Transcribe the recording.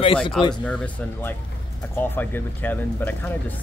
Basically. Like, I was nervous and like I qualified good with Kevin, but I kind of just